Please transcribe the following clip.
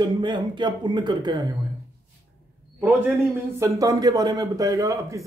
जन्म में हम क्या पुण्य करके आए हुए हैं। प्रोजेनी मीन्स संतान के बारे में बताएगा, आपकी।